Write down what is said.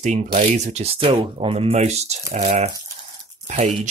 Plays, which is still on the most page.